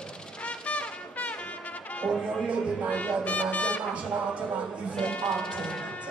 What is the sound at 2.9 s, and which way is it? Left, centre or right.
Music, left.